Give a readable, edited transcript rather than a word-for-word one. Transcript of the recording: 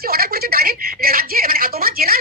Order করেছে direct রাজ্যে, মানে তোমার জেলায়।